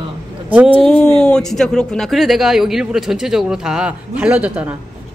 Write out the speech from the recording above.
그러니까 진짜 조심해야 돼. 오, 진짜 그렇구나. 그래서 내가 여기 일부러 전체적으로 다 발라줬잖아.